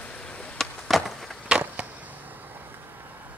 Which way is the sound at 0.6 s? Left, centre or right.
Centre.